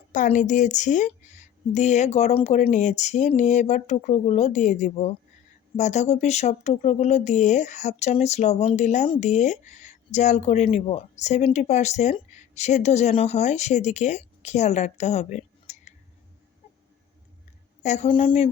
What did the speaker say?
পানি দিয়েছি, দিয়ে গরম করে নিয়েছি। নিয়ে এবার টুকরোগুলো দিয়ে দিব। বাঁধাকপির সব টুকরোগুলো দিয়ে হাফ চামচ লবণ দিলাম, দিয়ে জাল করে নিব। 70% সেদ্ধ যেন হয় সেদিকে খেয়াল রাখতে হবে। এখন আমি